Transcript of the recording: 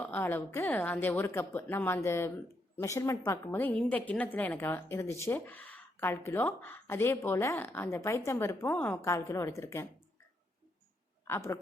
அளவுக்கு அந்த ஒரு கப்பு நம்ம அந்த மெஷர்மெண்ட் பார்க்கும்போது இந்த கிண்ணத்தில் எனக்கு இருந்துச்சு 1/4 கிலோ. அதே போல் அந்த பைத்தம்பருப்பும் 1/4 கிலோ எடுத்திருக்கேன். அப்புறம்.